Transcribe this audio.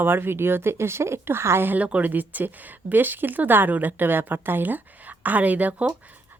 আমার ভিডিওতে এসে একটু হাই হ্যালো করে দিচ্ছে। বেশ কিন্তু দারুণ একটা ব্যাপার, তাই না? আর এই দেখো।